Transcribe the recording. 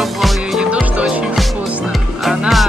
Пробовала ее еду, что очень вкусно. Она